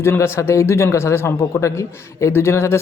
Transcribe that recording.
দুজনকার সাথে, এই দুজনকার সাথে সম্পর্কটা কি? এই দুজনের সাথে।